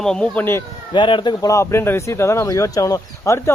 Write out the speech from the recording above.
நம்ம மூவ் பண்ணி வேற இடத்துக்கு போகலாம் அப்படின்ற விஷயத்தை தான் நம்ம யோசிச்சாகணும். அடுத்து.